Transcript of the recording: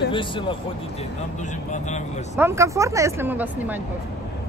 Весело ходите, нам тоже понравилось. Вам комфортно, если мы вас снимать будем?